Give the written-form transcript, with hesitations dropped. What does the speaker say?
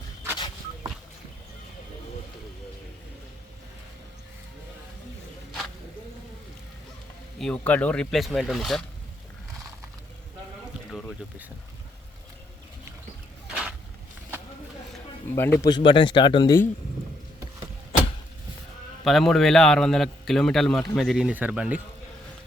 ఈ ఒక్క door replacement ఉంది సార్. డోర్ చూపిస్తాను. బండి push button start ఉంది. 13,600 కిలోమీటర్లు మాత్రమే తిరిగింది సార్ బండి.